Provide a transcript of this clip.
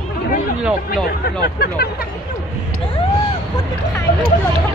หลบหลบหลบหลบ คนจะถ่ายรูปหลบ